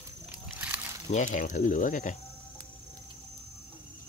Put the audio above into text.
Nhá hàng thử lửa cái coi.